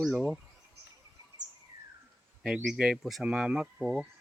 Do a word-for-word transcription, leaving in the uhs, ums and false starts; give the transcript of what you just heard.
Ulo. Naibigay po sa mama ko.